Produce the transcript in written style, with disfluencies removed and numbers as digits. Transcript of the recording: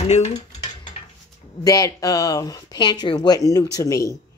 New. That pantry wasn't new to me.